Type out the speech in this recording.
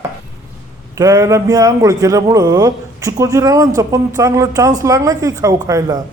त्यावेळेला मी आंघोळ केल्यामुळं चिकोजीरावांचा पण चांगला चान्स लागला की खाऊ खायला.